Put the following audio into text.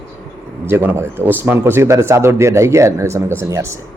যে কোনোভাবে। তো ওসমান করছে কি, তার চাদর দিয়ে ঢাইকে নবী সাল্লামের কাছে নিয়ে আসছে।